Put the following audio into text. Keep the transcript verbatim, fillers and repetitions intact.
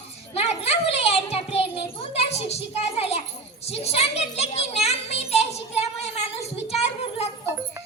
महात्मा फुले यांच्या प्रेरणेतून त्या शिक्षिका झाल्या. शिक्षण घेतले की ज्ञान मिळते. शिकल्यामुळे माणूस विचार करू लागतो.